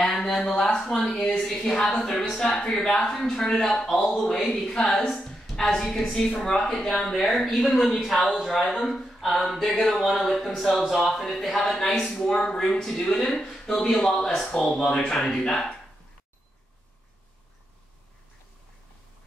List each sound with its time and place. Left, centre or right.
0.0 s a woman's voice: centre
12.3 s a woman's voice: centre